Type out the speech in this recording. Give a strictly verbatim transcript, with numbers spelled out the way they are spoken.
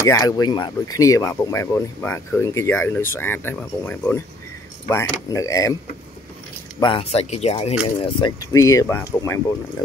យ៉ាវវិញបាទដូចគ្នាបាទពុកម៉ែបងប្អូននេះបាទឃើញកាយ៉ាវនៅស្អាតដែរបាទពុកម៉ែបងប្អូនបាទនៅអែមបាទសាច់កាយ៉ាវហើយនិងសាច់ទ្វារបាទពុកម៉ែបងប្អូននៅ។